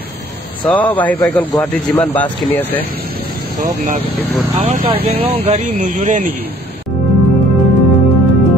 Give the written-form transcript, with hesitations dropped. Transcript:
চব আহি পাই গ'ল। গুৱাহাটীত যিমান বাছখিনি আছে। চব না, আমাৰ কাৰ্বি আংলং গাড়ী নোজোৰে নেকি?